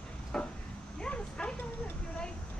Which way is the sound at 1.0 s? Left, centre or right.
Left.